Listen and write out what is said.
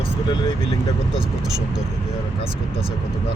হসপিটালের এই বিল্ডিংটা করতেছে কত সুন্দর, কাজ করতেছে কত।